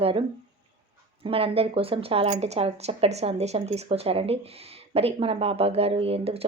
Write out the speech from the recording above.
గారు మనందరి కోసం చాలా అంటే చాలా చక్కటి సందేశం తీసుకొచ్చారండి. మరి మన బాబా గారు ఎందుకు